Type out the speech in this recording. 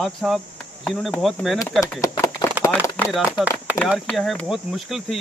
साहब जिन्होंने बहुत मेहनत करके आज ये रास्ता तैयार किया है। बहुत मुश्किल थी।